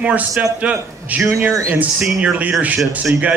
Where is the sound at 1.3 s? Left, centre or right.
Right.